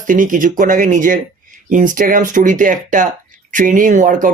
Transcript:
তিনি কিছুক্ষণ আগে নিজের ইনস্টাগ্রাম স্টোরিতে একটা ট্রেনিং ওয়ার্কআউট।